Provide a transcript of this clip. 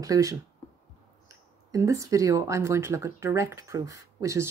Conclusion. In this video, I'm going to look at direct proof, which is